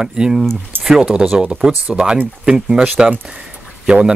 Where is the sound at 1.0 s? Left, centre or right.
Right.